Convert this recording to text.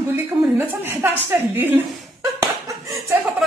نقول لكم من هنا حتى 11 تاع الليل حتى فترة.